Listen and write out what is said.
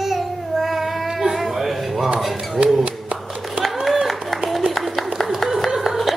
Wow.